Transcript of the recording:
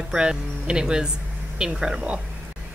bread, and it was incredible.